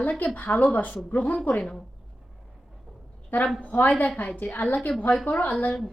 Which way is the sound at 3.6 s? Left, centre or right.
Left.